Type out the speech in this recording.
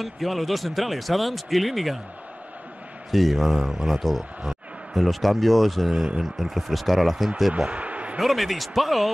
Llevan los dos centrales, Adams y Linighan. Sí, van a todo. En los cambios, en refrescar a la gente. Buah. Enorme disparo.